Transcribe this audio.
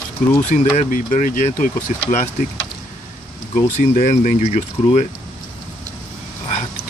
Screws in there, be very gentle because it's plastic. It goes in there and then you just screw it. I have to